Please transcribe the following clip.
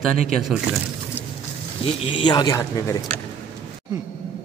पता नहीं क्या सोच रहा है। ये आ गया हाथ में मेरे।